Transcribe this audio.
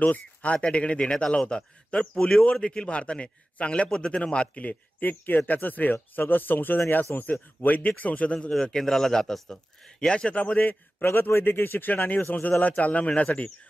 Dose हा त्या ठिकाणी देण्यात आला होता. तर पोलिओवर देखील भारताने चांगल्या पद्धतीनं मात केली. ते त्याचं श्रेय सगळं संशोधन या वैद्यक संशोधन केंद्राला जात असतं. या क्षेत्रामध्ये प्रगत वैद्यकीय शिक्षण आणि संशोधनाला चालना मिळण्यासाठी.